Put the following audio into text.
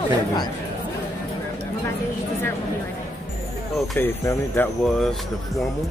We're about to eat dessert. We'll be right back. Okay, family, that was the formal.